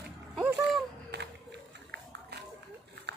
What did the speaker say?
Ayo sayang.